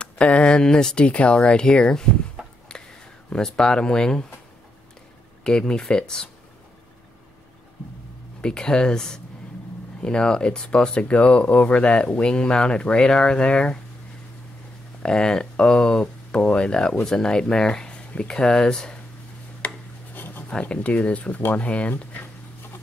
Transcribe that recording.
And this decal right here, on this bottom wing, gave me fits. Because, you know, it's supposed to go over that wing-mounted radar there. And oh boy, that was a nightmare. Because, if I can do this with one hand.